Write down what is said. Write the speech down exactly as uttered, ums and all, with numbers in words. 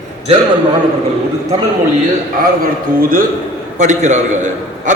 German மாணவர்களோடு Tamil மொழியில் ஆர்வத்தோடு படிக்கிறார்கள்.